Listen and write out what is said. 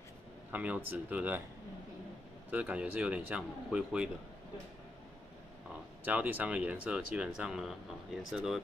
它没有紫，对不对？这个感觉是有点像灰灰的。啊，加到第三个颜色，基本上呢，颜色都会。